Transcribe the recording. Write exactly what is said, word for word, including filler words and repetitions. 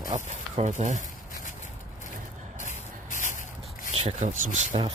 Up further, check out some stuff.